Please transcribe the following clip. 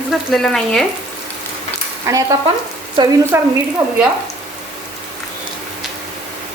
घातलेलं नाही आहे. आणि आता आपण चवीनुसार मीठ घालूया.